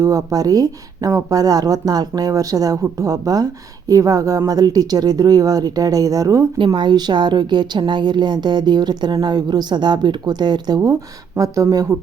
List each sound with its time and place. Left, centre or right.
0.0 s a woman's voice: right
6.7 s speech: right
9.2 s speech: right
11.3 s a woman's voice: right